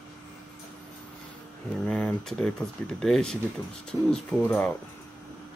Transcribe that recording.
Hey man, today supposed to be the day she get those tubes pulled out.